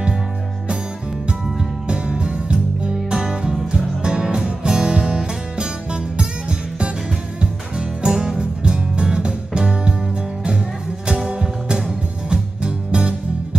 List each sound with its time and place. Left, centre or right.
1.9 s music: right
7.3 s music: right
11.1 s music: right